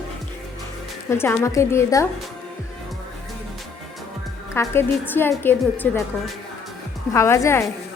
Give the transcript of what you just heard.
বলছে আমাকে দিয়ে দাও। কাকে দিচ্ছি আর কে ধরছে দেখো, ভাবা যায়।